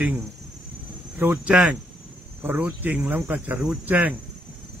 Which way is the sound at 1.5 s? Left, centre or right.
Centre.